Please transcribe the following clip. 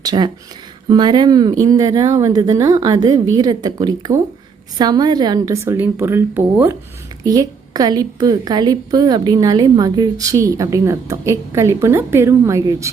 மரம் இந்த ரா வந்ததுன்னா அது வீரத்தை குறிக்கும். சமர் என்ற சொல்லின் பொருள் போர். எக்களிப்பு, களிப்பு அப்படின்னாலே மகிழ்ச்சி அப்படின்னு அர்த்தம். எக்களிப்புன்னா பெரும் மகிழ்ச்சி.